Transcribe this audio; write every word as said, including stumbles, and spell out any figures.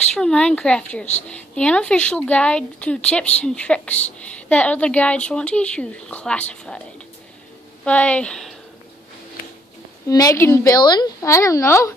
For Minecrafters, the unofficial guide to tips and tricks that other guides won't teach you, classified. By Megan Billin? I don't know.